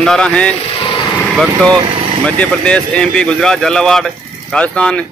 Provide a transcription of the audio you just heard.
भंडारा हैं भक्तों, Madhya Pradesh, MP, Gujarat, Jhalawar, Rajasthan.